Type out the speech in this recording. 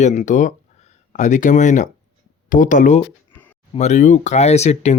ఎంతో అధికమైన పూతలు మరియు కాయ సెట్టింగ్.